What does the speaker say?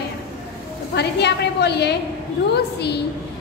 તો ફરીથી આપણે બોલીએ, ઋષિ.